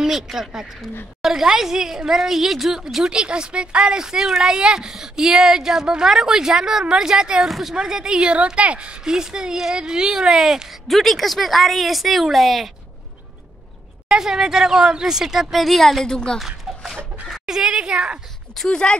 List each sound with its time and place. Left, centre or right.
0.0 s speech: centre
3.1 s speech: right
7.4 s speech: centre
7.7 s speech: centre
10.9 s speech: centre
14.0 s speech: centre
15.6 s speech: centre
16.3 s dog: centre
17.3 s speech: centre
18.7 s speech: left